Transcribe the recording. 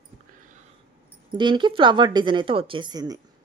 దీనికి flower design అయితే వచ్చేసింది.